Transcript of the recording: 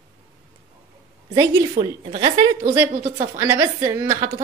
زي الفل، اتغسلت وزي وبتتصفى. أنا بس ما حطيتها.